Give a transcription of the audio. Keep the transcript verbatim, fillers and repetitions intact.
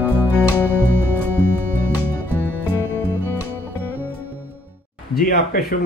जी, आपका शुभ।